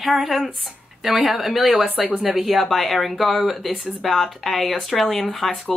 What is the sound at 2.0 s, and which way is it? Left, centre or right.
Speech, right.